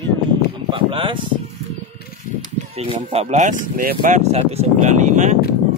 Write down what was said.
Ring 14, ring 14, lebar 195.